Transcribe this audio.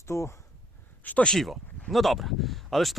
Sztosiwo. No dobra, ale